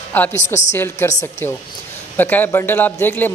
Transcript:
आप इसको सेल कर सकते हो। बकाया बंडल आप देख ले।